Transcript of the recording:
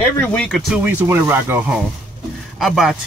Every week or 2 weeks or whenever I go home, I buy